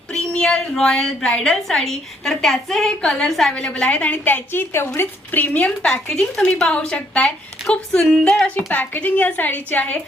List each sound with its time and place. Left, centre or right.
0.1 s a woman's voice: centre
3.8 s a woman's voice: left
4.5 s a woman's voice: left
4.9 s speech: left
5.6 s a woman's voice: centre
8.4 s a woman's voice: left